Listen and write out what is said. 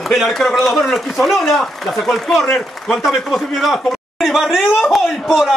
El arquero con las dos manos lo quiso Lola. La sacó el córner. Contame cómo se vive abajo. Barrego. Hoy por